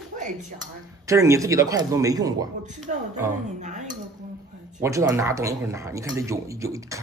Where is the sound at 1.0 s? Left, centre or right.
Centre.